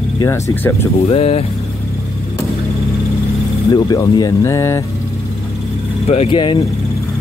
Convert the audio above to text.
Yeah, that's acceptable there. A little bit on the end there. But again,